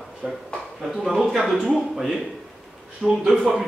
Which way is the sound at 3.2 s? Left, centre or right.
Centre.